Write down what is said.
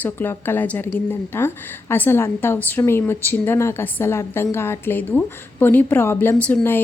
o'clock అలా జరిగిందంట. అసలు అంత అవసరం ఏమొచ్చిందో నాకు అస్సలు అర్థం కావట్లేదు. పోనీ ప్రాబ్లమ్స్ ఉన్నాయి.